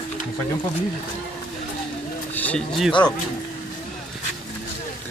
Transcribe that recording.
Ну, пойдем поближе. Сидит.